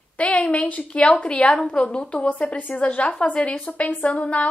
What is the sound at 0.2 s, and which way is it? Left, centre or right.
A woman's voice, left.